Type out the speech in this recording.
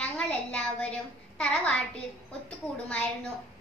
ഞങ്ങളെല്ലാവരും തറവാട്ടിൽ ഒത്തുകൂടുമായിരുന്നു.